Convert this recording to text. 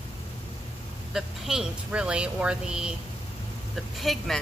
The paint, really, or the pigment.